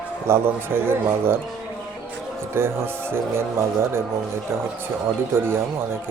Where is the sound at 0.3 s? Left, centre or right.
Right.